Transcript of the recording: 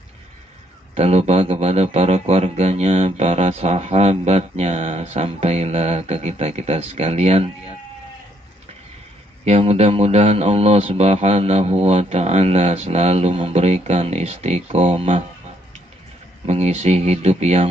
Tak lupa kepada para keluarganya, para sahabatnya, sampailah ke kita-kita sekalian. Ya, mudah-mudahan Allah Subhanahu wa Ta'ala selalu memberikan istiqomah mengisi hidup yang